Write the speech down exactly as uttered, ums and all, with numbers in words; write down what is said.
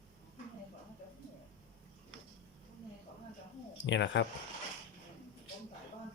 เนี่ยนะครับ